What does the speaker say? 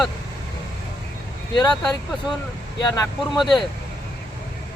13 तारीखपासून या नागपूरमध्ये.